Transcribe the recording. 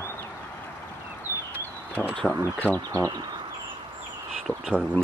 Parked up in the car park, stopped overnight.